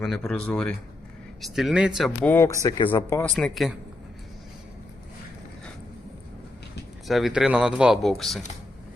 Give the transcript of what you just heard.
Вони прозорі. Стільниця, боксики, запасники. Ця вітрина на два бокси.